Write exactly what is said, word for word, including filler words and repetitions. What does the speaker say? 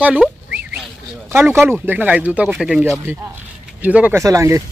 कालू कालू कालू देखना गाइस, जूता को फेंकेंगे अब भी, जूतों को कैसे लाएंगे।